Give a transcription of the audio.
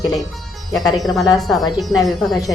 केले. या कार्यक्रमाला सामाजिक न्याय विभागाचे.